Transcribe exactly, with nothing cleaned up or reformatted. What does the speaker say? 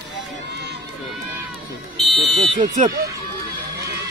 Sip, sip, sip, sip.